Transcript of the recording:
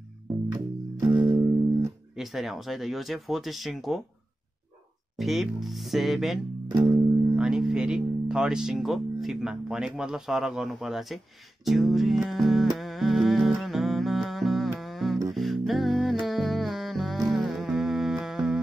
यसरी आउँछ है त। यो चाहिँ फोर्थ स्ट्रिङको फिफ्थ सेभेन अनि फेरि थर्ड स्ट्रिङको फिफ्थमा, भनेको मतलब सरह गर्नुपर्दा चाहिँ।